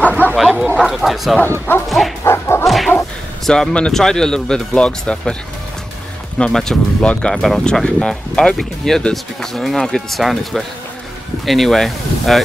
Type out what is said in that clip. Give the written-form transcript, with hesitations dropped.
While you walk and talk to yourself. So I'm gonna try to do a little bit of vlog stuff, but not much of a vlog guy, but I'll try. I hope you can hear this because I don't know how good the sound is, but anyway,